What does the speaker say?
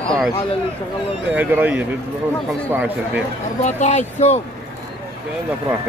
بيع قريب يبيعون 15 البيع. 14 سوق. الافراخ.